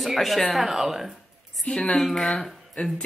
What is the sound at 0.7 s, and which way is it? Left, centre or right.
Speech, centre.